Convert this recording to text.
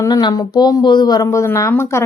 நம்ம போகும்போது வரும்போது நாம.